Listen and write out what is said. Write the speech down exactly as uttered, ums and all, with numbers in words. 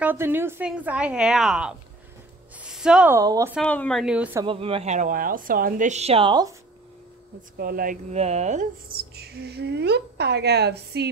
Out the new things I have. So, well, some of them are new, some of them I had a while. So on this shelf, let's go like this. I have C.